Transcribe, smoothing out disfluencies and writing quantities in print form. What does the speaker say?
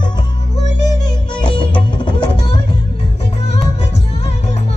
ભૂલી રે પડી હું તો રંગના બજારમાં.